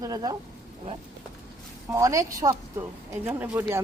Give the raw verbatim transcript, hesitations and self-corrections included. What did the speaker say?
ধরে দাও এবার। অনেক শক্ত, এই জন্য বলি।